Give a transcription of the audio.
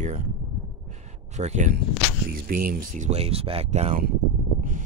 Your freaking these beams, these waves back down.